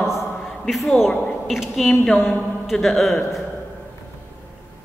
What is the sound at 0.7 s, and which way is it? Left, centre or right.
A woman's voice, centre.